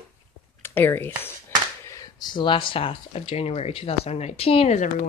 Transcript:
Aries. This is the last half of January 2019, as everyone